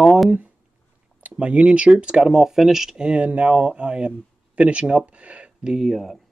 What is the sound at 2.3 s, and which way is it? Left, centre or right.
Speech, centre.